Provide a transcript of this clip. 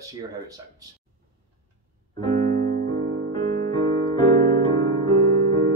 Let's hear how it sounds.